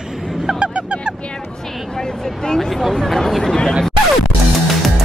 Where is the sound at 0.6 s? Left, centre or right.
Right.